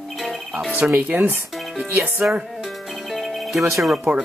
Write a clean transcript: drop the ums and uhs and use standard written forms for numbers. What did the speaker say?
Officer Meekins? Yes, sir? Give us your report.